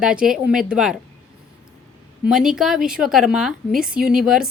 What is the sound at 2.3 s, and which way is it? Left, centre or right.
A woman's voice, centre.